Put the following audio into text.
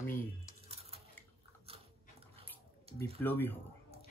আমি বিপ্লবী হব।